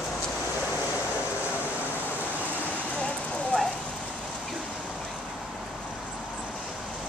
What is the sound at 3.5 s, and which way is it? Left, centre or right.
Rain on surface, left.